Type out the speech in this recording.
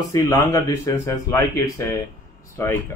See longer distances like it's a striker.